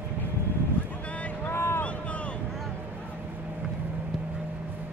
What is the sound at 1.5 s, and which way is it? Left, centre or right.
Boat, left.